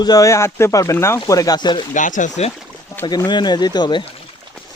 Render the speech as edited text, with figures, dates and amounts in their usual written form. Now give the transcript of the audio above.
সোজা হয়ে হাঁটতে পারবেন না, উপরে গাছ আছে, আপনাকে নুয়ে নুয়ে যেতে হবে।